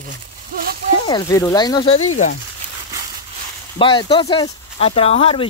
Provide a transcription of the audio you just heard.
Tú no puedes. El Firulai no se diga. Va, entonces, a trabajar, bicho.